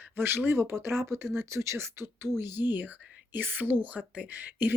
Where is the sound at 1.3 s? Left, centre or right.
Right.